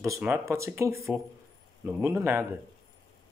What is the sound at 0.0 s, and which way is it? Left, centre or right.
Speech, centre.